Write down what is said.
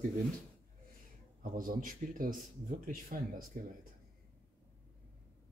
Gewinnt. Aber sonst spielt das wirklich fein, das Gerät.